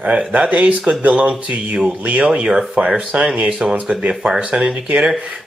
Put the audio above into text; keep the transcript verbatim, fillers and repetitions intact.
Uh, that ace could belong to you, Leo. You're a fire sign. The Ace of Wands could be a fire sign indicator.